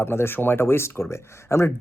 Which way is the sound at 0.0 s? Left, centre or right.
Left.